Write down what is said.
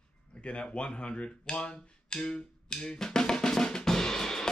Again at 100. 1, 2, 3.